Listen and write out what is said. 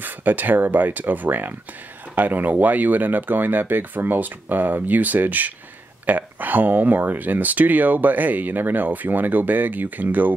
a terabyte of RAM. I don't know why you would end up going that big for most usage at home or in the studio, but hey, you never know. If you want to go big, you can go